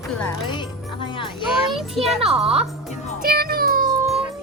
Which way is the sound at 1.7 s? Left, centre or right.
Centre.